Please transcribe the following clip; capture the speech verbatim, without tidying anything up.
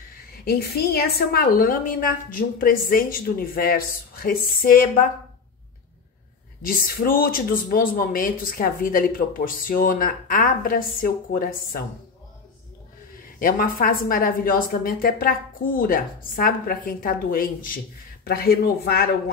Enfim, essa é uma lâmina de um presente do universo. Receba, desfrute dos bons momentos que a vida lhe proporciona, abra seu coração. É uma fase maravilhosa também até para cura, sabe? Para quem tá doente, para renovar alguma